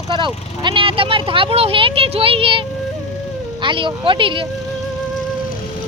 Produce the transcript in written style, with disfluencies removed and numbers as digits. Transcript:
કરાવું. અને આ તમારે ધાબળો હે કે જોઈએ? આ લ્યો, ઓઢી લ્યો.